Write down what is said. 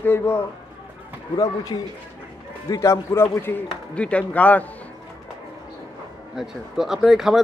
হইব কুড়া বুচি, দুই টাইম কুড়া বুচি, দুই টাইম ঘাস। আচ্ছা, তো আপনার এই খামারে।